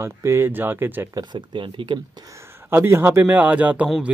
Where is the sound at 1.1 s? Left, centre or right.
Right.